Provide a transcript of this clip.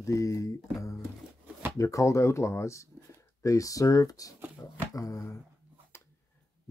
They're called outlaws. They served.